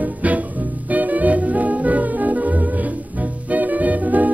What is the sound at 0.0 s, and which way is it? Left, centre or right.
Music, right.